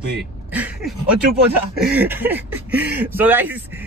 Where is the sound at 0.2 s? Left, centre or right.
Centre.